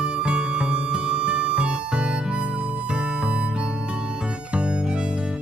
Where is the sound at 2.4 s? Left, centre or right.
Right.